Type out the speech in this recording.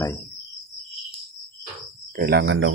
Kailangan daw.